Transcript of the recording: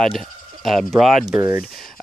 broad bird.